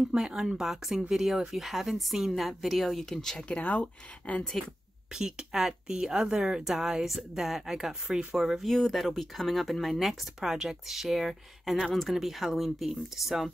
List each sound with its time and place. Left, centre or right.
0.1 s speech: centre
3.5 s speech: left
5.1 s speech: centre
8.6 s speech: centre